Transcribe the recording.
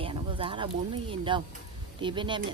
Nó có giá là 40.000 đồng. Thì bên em nhận.